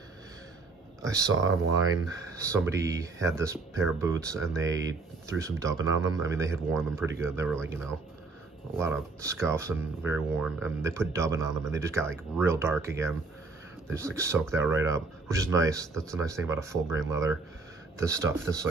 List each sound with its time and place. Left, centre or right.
1.0 s speech: centre
1.3 s speech: right
2.0 s speech: centre
8.7 s speech: centre
13.8 s speech: centre